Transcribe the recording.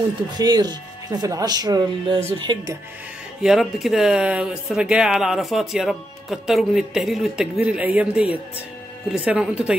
وأنتم بخير. إحنا في العشر ذو الحجة، يا رب كده السنة الجاية على عرفات، يا رب كتروا من التهليل والتكبير الأيام ديت. كل سنة وأنتم طيبين.